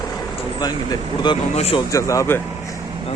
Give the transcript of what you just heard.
Buradan gidelim. Buradan onoş olacağız abi.